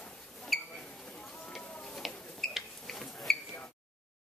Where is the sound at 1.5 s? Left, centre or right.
Centre.